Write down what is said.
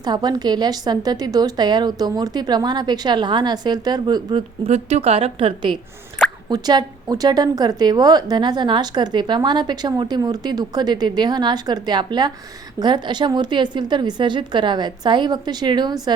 स्थापन केल्यास संतती दोष तयार होतो. मूर्ती प्रमाणापेक्षा लहान असेल तर मृत्यूकारक ठरते. उच्चाटन करते व धनाचा नाश करते. प्रमाणापेक्षा मोठी मूर्ती दुःख देते, देह नाश करते. आपल्या घरात अशा मूर्ती असतील तर विसर्जित कराव्यात. साई भक्त शिर्डीहून.